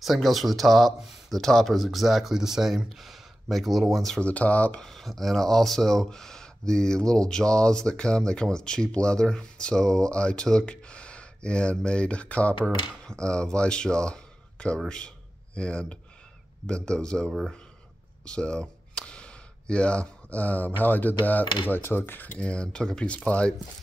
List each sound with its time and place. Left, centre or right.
0.0 s speech: centre
4.2 s speech: left
4.8 s speech: centre
18.2 s a sound: centre
20.8 s speech: left